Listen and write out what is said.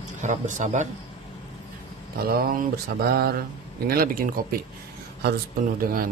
Harap bersabar. Tolong bersabar. Inilah bikin kopi harus penuh dengan.